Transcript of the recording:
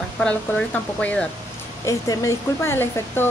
Para los colores tampoco hay edad. Me disculpan el efecto.